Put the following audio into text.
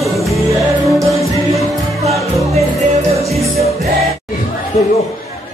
Era um bandido, falou, perdeu, eu disse eu perdi. Senhor.